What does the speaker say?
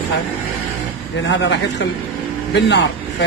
لأن هذا راح يدخل بالنار.